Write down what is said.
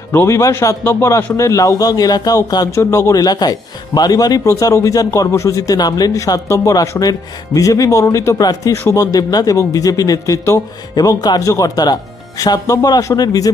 রবিবার 7 নম্বর আসনের লাউগাং এলাকা ও কাঞ্চননগর এলাকায় বাড়ি বাড়ি প্রচার অভিযান কর্মসূচিতে নামলেন 7 নম্বর আসনের বিজেপি মনোনীত প্রার্থী সুমন দেবনাথ এবং বিজেপি নেতৃত্ব এবং কার্যকর্তারা। 7 নম্বর আসনের বিজেপি।